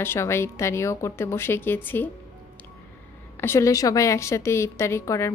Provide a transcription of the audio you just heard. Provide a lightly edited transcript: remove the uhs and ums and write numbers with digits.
সবাই ইফতারিও করতে বসে গিয়েছি। আসলে সবাই একসাথে ইফতারি করার।